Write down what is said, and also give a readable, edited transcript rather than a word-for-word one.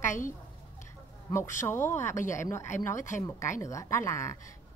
Cái một số bây giờ em nói thêm một cái nữa, đó là.